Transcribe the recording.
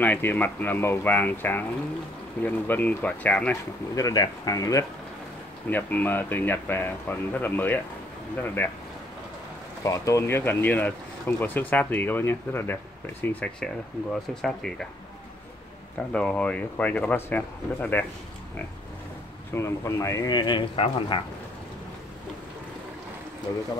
Này thì mặt là màu vàng trắng, nhân vân quả trám này, mặt mũi rất là đẹp, hàng lướt, nhập từ Nhật về còn rất là mới ạ, rất là đẹp. Vỏ tôn nhé, gần như là không có xước sát gì các bác nhé, rất là đẹp, vệ sinh sạch sẽ, không có xước sát gì cả. Các đầu hồi quay cho các bác xem, rất là đẹp. Đấy. Nói chung là một con máy khá hoàn hảo đối với các bác.